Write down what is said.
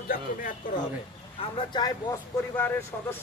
পর্যায়ক্রমে অ্যাড করা হবে। আমরা চাই বস পরিবারের সদস্য।